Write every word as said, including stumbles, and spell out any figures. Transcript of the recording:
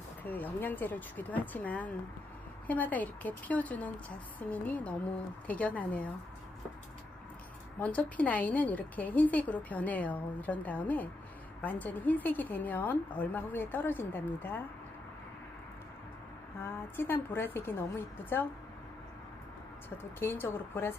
그 영양제를 주기도 하지만 해마다 이렇게 피워주는 자스민이 너무 대견하네요. 먼저 핀 아이는 이렇게 흰색으로 변해요. 이런 다음에 완전히 흰색이 되면 얼마 후에 떨어진답니다. 아, 진한 보라색이 너무 이쁘죠? 저도 개인적으로 보라색